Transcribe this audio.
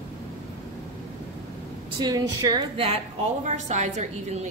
To ensure that all of our sides are evenly